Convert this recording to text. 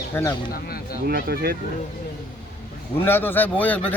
શેના ગુના? ગુના તો છે જ ને. ગુના તો સાહેબ હોય જ બધા.